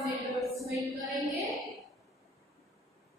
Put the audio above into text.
में dots join करेंगे।